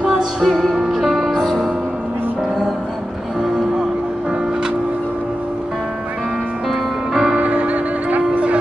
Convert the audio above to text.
しき姿。